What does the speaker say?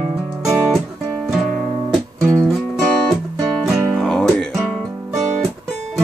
Oh yeah.